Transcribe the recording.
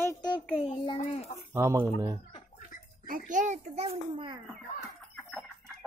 இருக்கு எல்லாமே. ஆமாங்கண்ணு. நான் கீழே தான் முடியுமா?